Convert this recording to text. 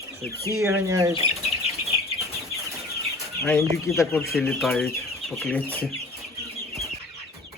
Що ці ганяють. А індюки так взагалі літають по клітці.